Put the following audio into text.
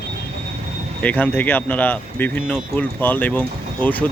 এখান থেকে আপনারা বিভিন্ন ফুল, ফল এবং ঔষধ।